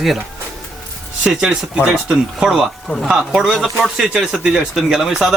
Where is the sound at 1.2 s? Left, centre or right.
Centre.